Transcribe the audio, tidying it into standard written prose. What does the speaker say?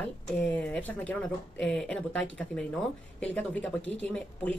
Έψαχνα καιρό να βρω ένα μποτάκι καθημερινό. Τελικά το βρήκα από εκεί και είμαι πολύ.